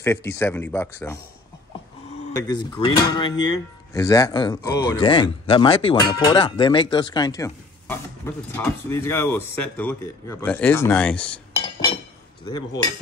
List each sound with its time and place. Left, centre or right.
0.0 s speech: centre
2.3 s speech: centre
12.4 s speech: centre